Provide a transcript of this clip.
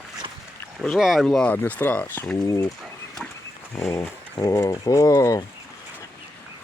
Вважай, Влад, не страшно. О, о, о, о.